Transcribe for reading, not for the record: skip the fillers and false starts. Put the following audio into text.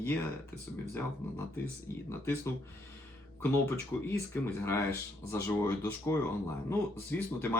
Є, ти собі взяв, натис і натиснув кнопочку і з кимось граєш за живою дошкою онлайн. Ну, звісно, ти